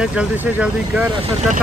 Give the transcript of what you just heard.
जल्दी से जल्दी घर, असर का।